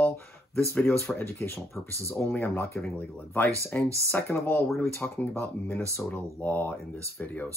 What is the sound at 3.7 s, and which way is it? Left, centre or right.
Speech, left.